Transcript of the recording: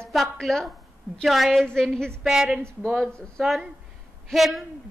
Spuckler, joyous in his parents' son, him.